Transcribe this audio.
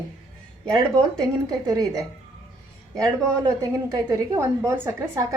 2 bowl ತೆಂಗಿನಕಾಯಿ ತುರಿ ಇದೆ. 2 ಬೌಲ್ ತೆಂಗಿನಕಾಯಿ ತುರಿಗೆ 1 ಬೌಲ್ ಸಕ್ಕರೆ ಸಾಕು.